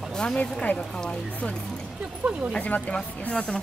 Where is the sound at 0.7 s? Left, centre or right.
Centre.